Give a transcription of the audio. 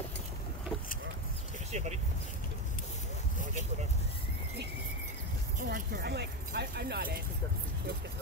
Good to see you, buddy. Oh, I guess we're done. Oh, I'm sorry. I'm like, I'm not it.